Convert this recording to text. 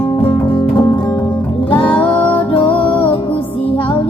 Lao doku si ha'u.